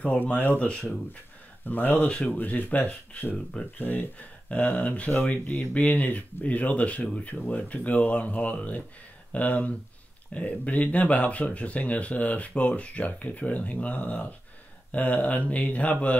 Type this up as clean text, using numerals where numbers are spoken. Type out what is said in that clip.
Called my other suit, and my other suit was his best suit, but and so he'd be in his other suit were to go on holiday, but he'd never have such a thing as a sports jacket or anything like that, and he'd have